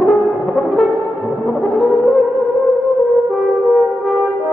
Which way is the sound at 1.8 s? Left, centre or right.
Centre.